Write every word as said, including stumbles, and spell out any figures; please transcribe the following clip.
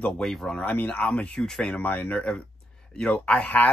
The Waverunner. I mean, I'm a huge fan of my, you know, I have.